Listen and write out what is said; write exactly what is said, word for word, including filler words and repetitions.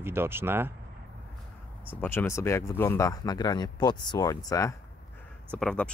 Widoczne. Zobaczymy sobie, jak wygląda nagranie pod słońce. Co prawda.